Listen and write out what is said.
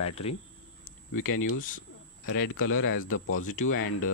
Battery. We can use red color as the positive and